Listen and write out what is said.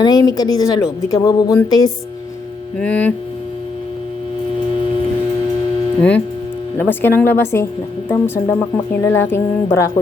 Manahimik ka dito sa loob, di ka mabubuntis. Hmm. Hmm? Labas ka ng labas eh. Nakita mo, sandamakmak yung lalaking barako.